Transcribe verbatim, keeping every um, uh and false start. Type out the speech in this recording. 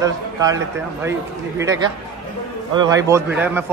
काट लेते हैं। भाई इतनी भीड़ है क्या? अबे भाई बहुत भीड़ है। मैं।